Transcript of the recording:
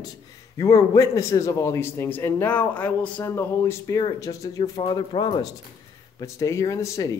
You are witnesses of all these things, and now I will send the Holy Spirit, just as your Father promised. But stay here in the city.